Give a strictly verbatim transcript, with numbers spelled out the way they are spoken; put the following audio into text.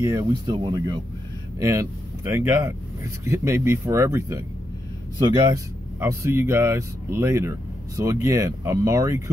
Yeah, we still want to go. And thank God, it may be for everything. So guys, I'll see you guys later. So again, Amari Cooper.